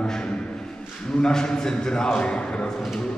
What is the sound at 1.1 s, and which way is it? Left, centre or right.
A man's voice, centre.